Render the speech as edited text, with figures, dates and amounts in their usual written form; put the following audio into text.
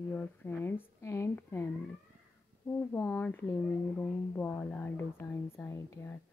Your friends and family who want living room wall art designs ideas.